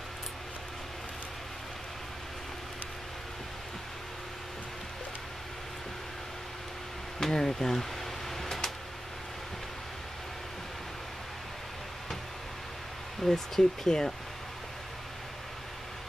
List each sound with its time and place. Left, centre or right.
7.2 s speech: centre
8.4 s a sound: centre
13.2 s speech: centre